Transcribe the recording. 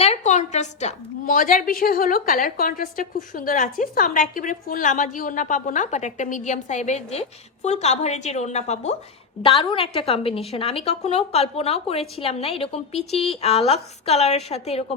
Colour কন্ট্রাস্টটা মজার বিষয় হলো কালার কন্ট্রাস্টটা খুব সুন্দর আছে। সো আমরা একেবারে ফুল নামাজি ওড়না পাবো না, বাট একটা মিডিয়াম সাইজের যে ফুল কাভারেজের ওড়না পাবো। দারুণ একটা কম্বিনেশন। আমি কখনো কল্পনাও করেছিলাম না এরকম পিচি লাক্স কালারের সাথে এরকম।